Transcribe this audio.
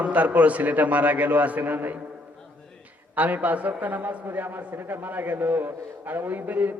তারপর ছেলেটা মারা গেল, আছে না নাই? আমি পাঁচ ওয়াক্ত নামাজ পড়ি, আমার ছেলেটা মারা গেল, আর ওই বাড়ির।